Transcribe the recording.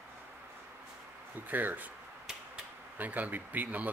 Who cares? I ain't gonna be beating them with.